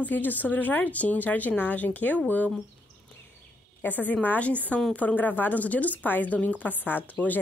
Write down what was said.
Vídeo sobre o jardim, jardinagem, que eu amo. Essas imagens foram gravadas no Dia dos Pais, domingo passado. Hoje é